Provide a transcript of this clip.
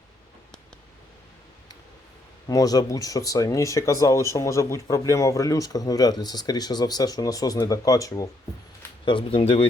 Може бути, що це. Мені ще казали, що може бути проблема в релюшках, ну вряд ли. Це скоріше за все, що насос не докачував. Зараз будемо дивитися.